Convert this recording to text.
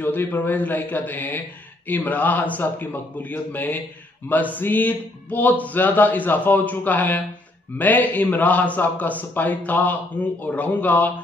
चौधरी परवेज़ इलाही कहते हैं इमरान खान साहब की मकबूलियत में मज़ीद बहुत ज़्यादा इजाफा हो चुका है। मैं इमरान खान साहब का सिपाही था, हूँ और रहूँगा।